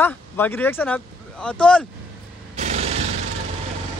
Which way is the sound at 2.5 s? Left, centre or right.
Right.